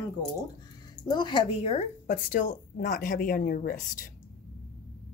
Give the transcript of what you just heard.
Gold. A little heavier, but still not heavy on your wrist.